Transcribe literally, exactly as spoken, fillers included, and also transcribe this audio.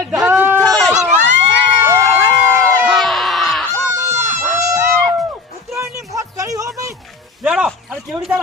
ઉત્તરાયણની મોજ કરી હો ભાઈ. લેડો અને કેવડી.